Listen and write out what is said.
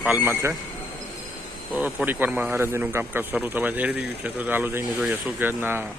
હાલમાં છે. તો થોડીક વારમાં હરાજીનું કામકાજ શરૂ થવા જઈ રહ્યું છે, તો ચાલો જઈને જોઈએ શું કે આજના.